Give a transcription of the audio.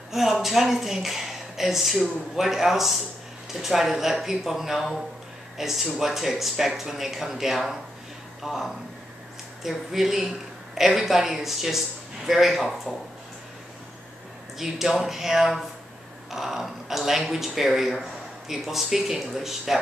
Well, I'm trying to think as to what else to try to let people know as to what to expect when they come down. Everybody is just very helpful. You don't have a language barrier. People speak English. That